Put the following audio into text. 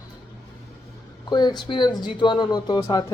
કોઈ એક્સપિરિયન્સ જીતવાનો નહોતો સાથે.